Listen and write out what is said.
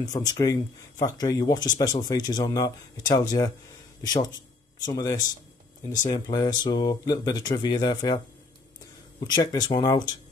From Scream Factory. You watch the special features on that, it tells you they shot some of this in the same place, so a little bit of trivia there for you. We'll check this one out.